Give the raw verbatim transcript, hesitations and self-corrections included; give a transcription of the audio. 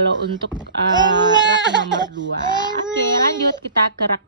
Kalau untuk uh, rak nomor dua. Oke, lanjut kita ke rak.